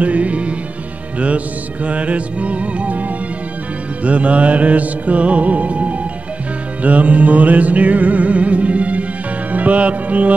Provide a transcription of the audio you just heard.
The sky is blue, the night is cold, the moon is new, but